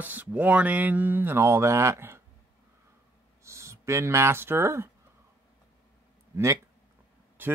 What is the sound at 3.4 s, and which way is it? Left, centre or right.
Speech, right.